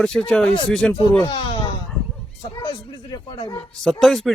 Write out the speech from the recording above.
वर्षाच्या इसवी सन पूर्व. 27 पिढीच रेकॉर्ड आहे. 27 पिढी.